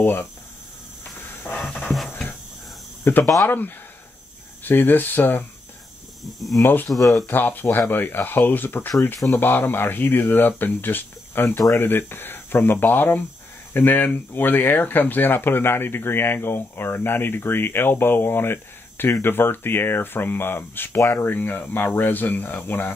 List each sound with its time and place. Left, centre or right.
0.0 s speech: left
1.5 s music: centre
1.9 s music: centre
3.0 s snake: left
3.4 s speech: left
6.6 s speech: left
7.0 s speech: left
7.2 s speech: left